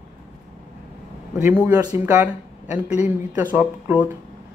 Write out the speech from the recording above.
Remove your SIM card and clean with a soft cloth.